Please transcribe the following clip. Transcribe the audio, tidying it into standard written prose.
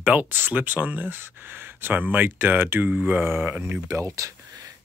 Belt slips on this, so I might do a new belt.